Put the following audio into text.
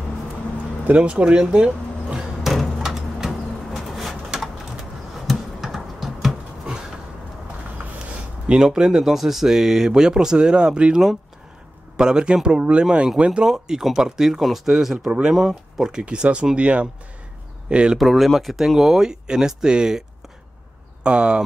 Tenemos corriente. Y no prende, entonces voy a proceder a abrirlo para ver qué problema encuentro y compartir con ustedes el problema, porque quizás un día el problema que tengo hoy en este